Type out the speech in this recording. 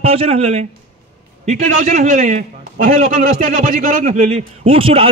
पावचें नासलेलें, इतलें जावचें नासलेलें. हें अशें लोकांक रस्त्यार जावपाची गरज नासलेली. उठसूट.